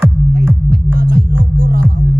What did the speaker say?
Meh nyocok irungku rokokmu.